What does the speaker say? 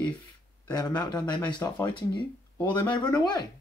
If they have a meltdown, they may start fighting you, or they may run away.